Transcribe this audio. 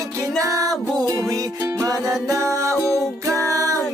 Kinabuhi mananaog ka.